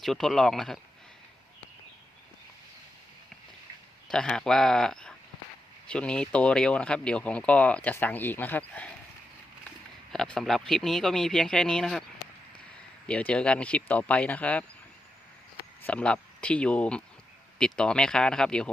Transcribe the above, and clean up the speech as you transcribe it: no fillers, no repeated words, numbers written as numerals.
ชุดทดลองนะครับ ถ้าหากว่า ชุดนี้โตเร็วนะครับ เดี๋ยวผมก็จะสั่งอีกนะครับ ครับสำหรับคลิปนี้ก็มีเพียงแค่นี้นะครับ เดี๋ยวเจอกันคลิปต่อไปนะครับ สำหรับที่อยู่ ติดต่อแม่ค้านะครับ เดี๋ยวผม